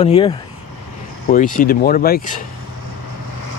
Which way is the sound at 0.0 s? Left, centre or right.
Centre.